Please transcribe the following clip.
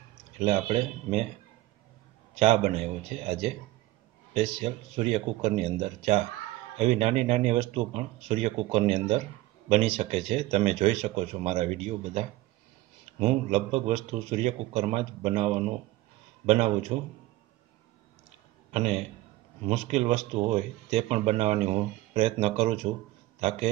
એટલે આપણે મેં ચા બનાવ્યો છે આજે સ્પેશિયલ સૂર્ય કુકરની અંદર ચા. આવી નાની નાની વસ્તુ પણ સૂર્ય કુકરની અંદર બની શકે છે. તમે જોઈ શકો છો મારા વિડીયો બધા. હું લગભગ વસ્તુ સૂર્ય કુકરમાં જ બનાવું છું અને મુશ્કેલ વસ્તુ હોય તે પણ બનાવવાની હું પ્રયત્ન કરું છું, તાકે.